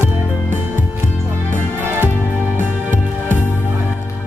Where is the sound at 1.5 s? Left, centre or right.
Right.